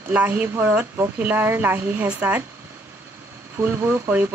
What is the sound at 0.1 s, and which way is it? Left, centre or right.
Speech, right.